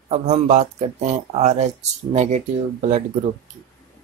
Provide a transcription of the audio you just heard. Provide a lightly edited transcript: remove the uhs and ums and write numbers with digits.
अब हम बात करते हैं RH negative blood group की।